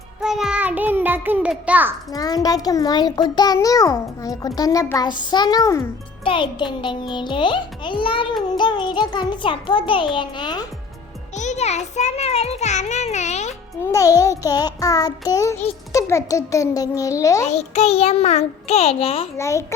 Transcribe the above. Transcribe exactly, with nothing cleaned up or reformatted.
ഇപ്പൊ ഞാൻ അത് ഉണ്ടാക്കുന്നുണ്ട് കേട്ടോ. ഞാൻ ഉണ്ടാക്കിയ മുയൽക്കുട്ടനെയോ മുയൽക്കുട്ടന്റെ ഭക്ഷണവും ഇഷ്ടമായിട്ടുണ്ടെങ്കിൽ എല്ലാവരും എന്റെ വീഡിയോ കണ്ട് സപ്പോർട്ട് ചെയ്യണേ. ഈ രസന വരെ കാണണേ. എന്റെ ഈ ആർട്ട് ഇഷ്ടപ്പെട്ടിട്ടുണ്ടെങ്കിൽ ലൈക്ക് ചെയ്യാൻ മറക്കരുത്. ലൈക്ക്.